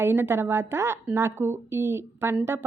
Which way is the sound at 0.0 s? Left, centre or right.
Right.